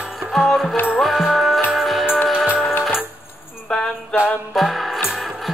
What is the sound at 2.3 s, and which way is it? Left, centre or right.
Music, centre.